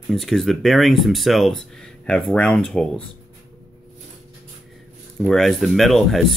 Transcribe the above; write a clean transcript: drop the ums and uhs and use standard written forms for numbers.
Is because the bearings themselves have round holes, whereas the metal has